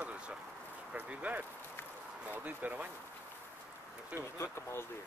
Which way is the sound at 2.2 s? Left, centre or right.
Right.